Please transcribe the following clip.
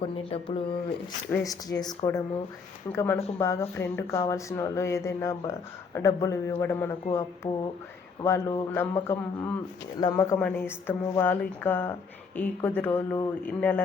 కొన్ని డబ్బులు వేస్ట్ చేసుకోవడము. ఇంకా మనకు బాగా ఫ్రెండ్ కావాల్సిన వాళ్ళు ఏదైనా డబ్బులు ఇవ్వడం, మనకు అప్పు, వాళ్ళు నమ్మకం అని ఇస్తాము. వాళ్ళు ఇంకా ఈ కొద్ది రోజులు, ఈ నెల.